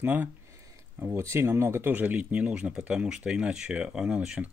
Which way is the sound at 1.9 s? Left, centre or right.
Right.